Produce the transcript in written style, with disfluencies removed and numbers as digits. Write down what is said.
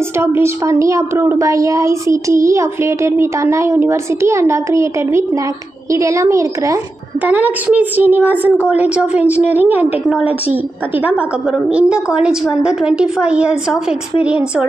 Establish பண்ணி approved by AICTE, affiliated with Anna University and accredited with NAAC. இது எல்லாமே இருக்கிற Dhanalakshmi Srinivasan College of Engineering and Technology பற்றி தான் பார்க்க போகிறோம். இந்த காலேஜ் வந்து 25 இயர்ஸ் ஆஃப் எக்ஸ்பீரியன்ஸோட.